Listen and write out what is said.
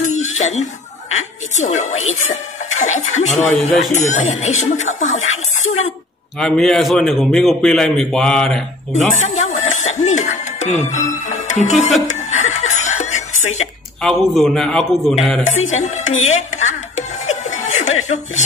神啊，你救了我一次，看来咱们是 ငါတော့ရေစက်ရှိတယ် 我也没什么可报答你，就让 ငါမင်းရဲ့အစွမ်းတွေကိုမင်းကိုပေးလိုက်မယ်ကွာတဲ့ဟုတ်နော် 沾点我的神力吧。 อืม 随神， အကုသိုလ်နဲ့အကုသိုလ်နဲ့တဲ့ 随神，你啊，不是说。